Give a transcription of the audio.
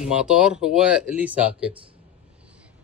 الماطور هو اللي ساكت.